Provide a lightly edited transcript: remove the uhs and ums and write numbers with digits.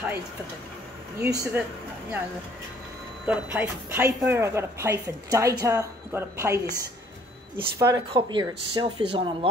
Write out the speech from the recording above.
Pay for the use of it, you know, got to pay for paper, I've got to pay for data, I've got to pay this. This photocopier itself is on a